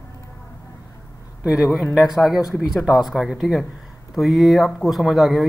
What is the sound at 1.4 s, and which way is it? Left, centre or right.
A man's voice, centre.